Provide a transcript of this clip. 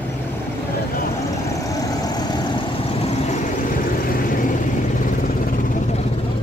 (no speech)